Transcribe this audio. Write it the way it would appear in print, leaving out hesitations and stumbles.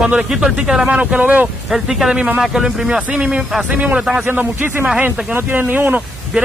Cuando le quito el ticket de la mano que lo veo, el ticket de mi mamá que lo imprimió. Así mismo le están haciendo a muchísima gente que no tiene ni uno.